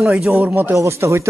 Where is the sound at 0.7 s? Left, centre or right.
Right.